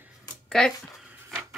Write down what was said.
Okay.